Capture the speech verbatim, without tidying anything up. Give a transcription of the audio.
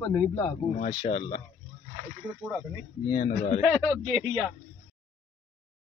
माशाअल्लाह, ये नज़ारे।